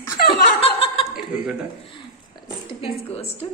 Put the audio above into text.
First piece goes to.